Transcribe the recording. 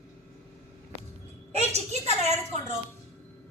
ಏ ಚಿಕ್ಕಿ ತಲ ಯಾರು ಎತ್ಕೊಂಡ್ರು?